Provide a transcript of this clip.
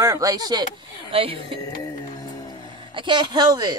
Burp like shit. Like, I can't help it.